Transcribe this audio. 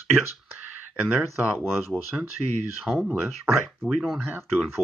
Yes. And their thought was, well, since he's homeless, right, we don't have to enforce.